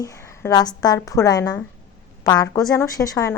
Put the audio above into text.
রাস্তার ফুরায় না, পার্কও যেন শেষ হয় না।